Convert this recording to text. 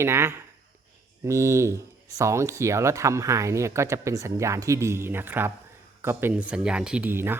นะ มี2เขียวแล้วทำ high เนี่ยก็จะเป็นสัญญาณที่ดีนะครับ ก็เป็นสัญญาณที่ดีนะ